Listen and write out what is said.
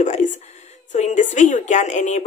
Device. So in this way you can enable